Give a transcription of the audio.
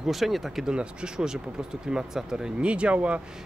Zgłoszenie takie do nas przyszło, że po prostu klimatyzator nie działa.